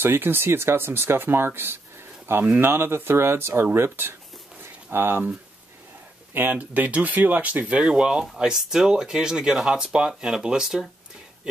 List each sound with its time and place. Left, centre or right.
0.0 s speech: right
6.3 s speech: right
6.6 s speech: right
7.8 s speech: centre